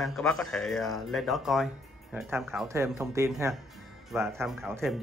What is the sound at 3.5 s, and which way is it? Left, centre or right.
Speech, centre.